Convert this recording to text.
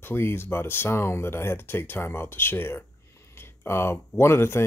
Pleased by the sound that I had to take time out to share. One of the things